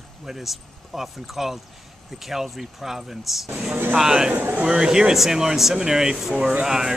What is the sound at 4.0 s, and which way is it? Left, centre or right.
Speech, centre.